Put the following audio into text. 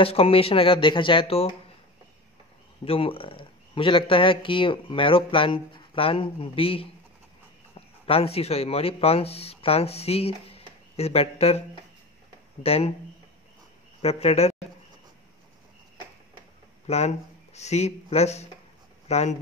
Best combination अगर देखा जाए तो जो मुझे लगता है कि Mero plan B, plan C, sorry Mori plan C is better than PrepTrader, plan C plus plan.